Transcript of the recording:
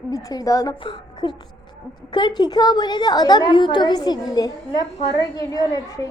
Bitirdi adam. 40, 42 abonede adam Ne para YouTube'u sildi. Ne para geliyor ne bir şey.